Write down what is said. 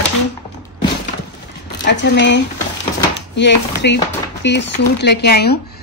अच्छा, मैं ये एक 3 पीस सूट लेके आई हूँ।